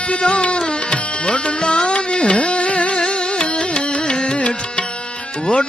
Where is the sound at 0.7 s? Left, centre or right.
Left.